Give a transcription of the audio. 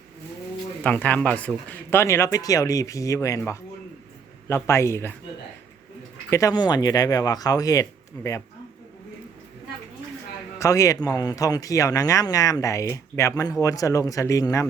ต้องถามบ่าวสุก ตอนนี้ลาวไปเที่ยวหลีผีแม่นบ่ ลาวไปอีกละ เป็นตาม่วนอยู่ได๋ แบบว่าเขาเฮ็ดแบบ เขาเฮ็ดหม่องท่องเที่ยวนะ งามๆ ได๋ แบบมันโหนสะลงสลิงนำ